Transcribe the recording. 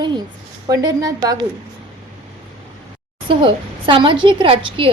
पंढरीनाथ बागुल सह सामाजिक, राजकीय.